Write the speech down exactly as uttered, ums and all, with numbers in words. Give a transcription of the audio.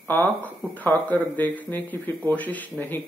आंख उठाकर देखने की भी कोशिश नहीं।